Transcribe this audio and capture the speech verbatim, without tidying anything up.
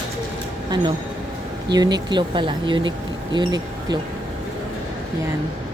Ano? Uniqlo pala. Unique, Uniqlo. Yan.